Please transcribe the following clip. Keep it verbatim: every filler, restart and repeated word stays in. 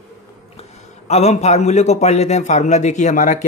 अब हम फार्मूले को पढ़ लेते हैं। फार्मूला देखिए हमारा क्या।